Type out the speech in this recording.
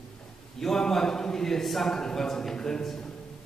Eu am o atitudine sacră față de cărți.